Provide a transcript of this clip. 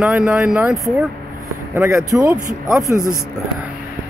9994. And I got two options this.